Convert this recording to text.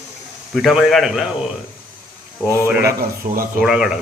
पिठामध्ये काय टाकला? ओवा वगैरे? सोडा का, सोडा. सोडा का टाकला?